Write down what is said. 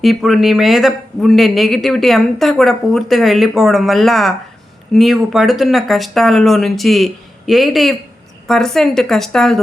ఇప్పుడు నీ మీద ఉండే నెగిటివిటీ అంతా కూడా పూర్తిగా వెళ్ళిపోవడం వల్ల నీవు పడుతున్న కష్టాలలో నుంచి 80% కష్టాలు.